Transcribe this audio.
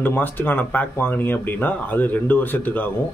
2 மாதத்துக்கான பேக் வாங்கினீங்க அப்படின்னா அது 2 வருஷத்துக்காகும்.